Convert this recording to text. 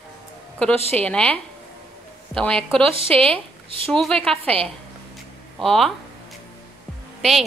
Crochê, né? Então é crochê, chuva e café. Ó. Pensa.